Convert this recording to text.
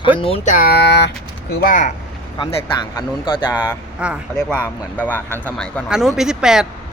คันนู้นจะคือว่าความแตกต่างคันนู้นก็จะ อ่า เขาเรียกว่าเหมือนแบบว่าทันสมัยกว่าหน่อย อันนู้นปี18